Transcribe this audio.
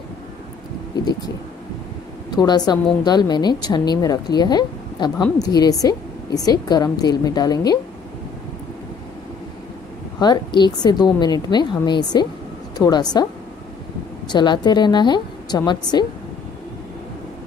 ये देखिए, थोड़ा सा मूंग दाल मैंने छन्नी में रख लिया है। अब हम धीरे से इसे गरम तेल में डालेंगे। हर 1 से 2 मिनट में हमें इसे थोड़ा सा चलाते रहना है चम्मच से।